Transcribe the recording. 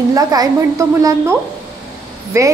ला काय म्हणतो मुलांनो?